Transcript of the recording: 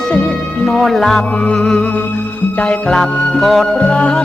ซิบนอนหลับ ใจกลับกอดรัก